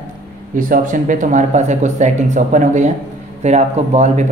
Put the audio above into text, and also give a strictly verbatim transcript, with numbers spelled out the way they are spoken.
इस ऑप्शन पे, तो हमारे पास है कुछ सेटिंग्स ओपन हो गई हैं। फिर आपको वॉलपेपर।